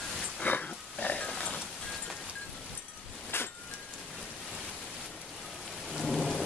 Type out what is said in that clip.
(no speech)